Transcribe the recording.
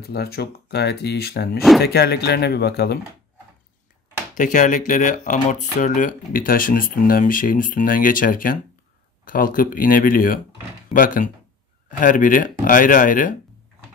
Çok gayet iyi işlenmiş. Tekerleklerine bir bakalım. Tekerlekleri amortisörlü, bir taşın üstünden bir şeyin üstünden geçerken kalkıp inebiliyor. Bakın, her biri ayrı ayrı.